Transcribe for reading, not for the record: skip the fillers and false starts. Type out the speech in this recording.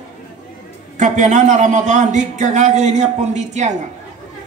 Kapianan na Ramadan, di kagaga i nia pembitiala.